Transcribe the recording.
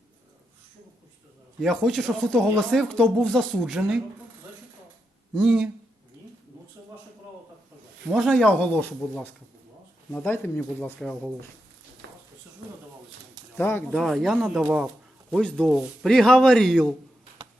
Що ви хочете зараз? Я хочу, щоб суд оголосив, хто був засуджений. Зачитав. Ні. Ні? Ну, це ваше право так вважати. Можна я оголошу, будь ласка? Будь ласка. Надайте мені, будь ласка, я оголошу. Будь ласка, це ж ви надавали ці матеріали. Так, да, я надавав. Ось до. Приговорил.